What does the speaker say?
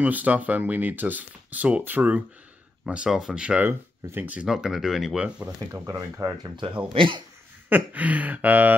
Of stuff, and we need to sort through, myself and Sho, who thinks he's not going to do any work, but I think I'm going to encourage him to help me.